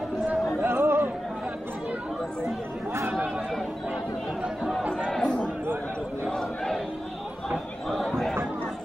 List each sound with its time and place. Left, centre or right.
0.6 s chatter: right
4.9 s chatter: centre
6.3 s a sound: centre
7.9 s chatter: centre